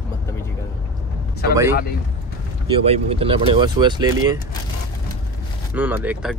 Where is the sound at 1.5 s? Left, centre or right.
Centre.